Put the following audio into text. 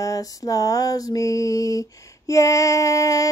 loves me. Yes.